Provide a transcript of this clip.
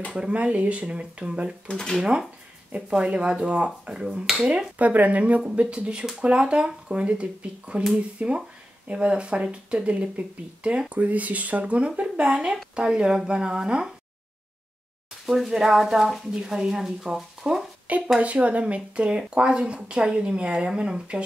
Le formelle io ce ne metto un bel pochino e poi le vado a rompere. Poi prendo il mio cubetto di cioccolata, come vedete è piccolissimo, e vado a fare tutte delle pepite, così si sciolgono per bene. Taglio la banana, spolverata di farina di cocco, e poi ci vado a mettere quasi un cucchiaio di miele. A me non piace.